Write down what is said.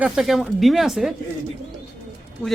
কাচ্চা কেমন ডিমে আছে? ওই।